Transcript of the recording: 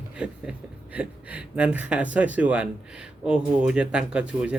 นันทาสร้อยสุวรรณโอ้โหจะตั้งกระชู